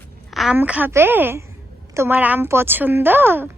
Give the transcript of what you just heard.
আম খাবে? তোমার আম পছন্দ?